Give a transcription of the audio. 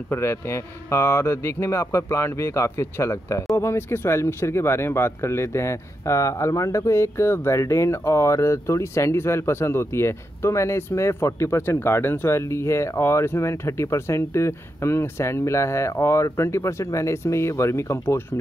पर रहते हैं और देखने में आपका प्लांट भी काफ़ी अच्छा लगता है। तो अब हम इसके सॉइल मिक्सचर के बारे में बात कर लेते हैं। अलमांडा को एक वेल ड्रेन और थोड़ी सैंडी सॉइल पसंद होती है, तो मैंने इसमें 40% गार्डन सॉइल ली है और इसमें मैंने 30% सैंड मिला है और 20% मैंने इसमें ये वर्मी कंपोस्ट।